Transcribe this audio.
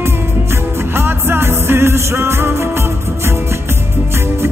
Hearts are still strong.